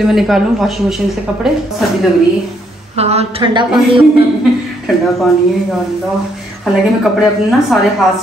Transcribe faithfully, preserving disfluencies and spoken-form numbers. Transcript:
मैं निकालूँ washing machine से कपड़े, सर्दी लग रही है। हाँ, ठंडा पानी होगा। ठंडा पानी है यार। हालांकि मैं कपड़े अपने ना सारे हाथ।